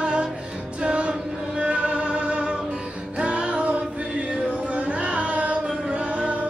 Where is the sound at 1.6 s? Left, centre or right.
Right.